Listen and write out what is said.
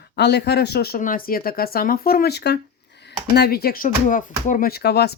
Але хорошо, що в нас є така сама формочка. Навіть якщо друга формочка у вас